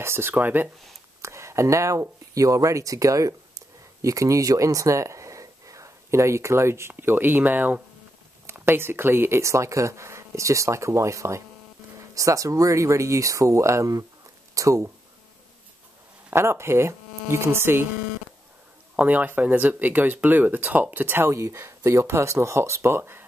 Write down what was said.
Describe it. And now you are ready to go. You can use your internet, you know, you can load your email. Basically, it's just like a Wi-Fi. So that's a really, really useful tool. And up here, you can see on the iPhone, it goes blue at the top to tell you that your personal hotspot